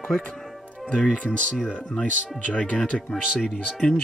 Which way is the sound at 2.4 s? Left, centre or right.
Left.